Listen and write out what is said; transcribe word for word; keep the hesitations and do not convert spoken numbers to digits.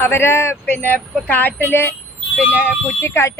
അവരെ പിന്നെ കാട്ടിൽ പിന്നെ കുറ്റിക്കാട്ടിൽ.